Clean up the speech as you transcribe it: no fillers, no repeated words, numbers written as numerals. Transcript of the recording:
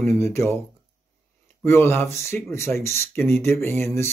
In the dark. We all have secrets like skinny dipping in the